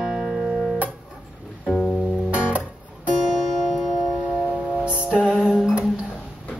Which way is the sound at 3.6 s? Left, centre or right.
Centre.